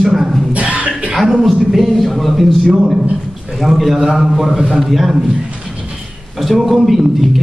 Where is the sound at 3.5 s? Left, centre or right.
Centre.